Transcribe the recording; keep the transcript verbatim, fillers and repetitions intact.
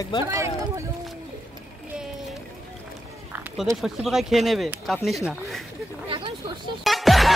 একবার। তোদের সর্ষে পোকায় খেয়ে নেবে, চাপ নিস না। এখন সর্ষে।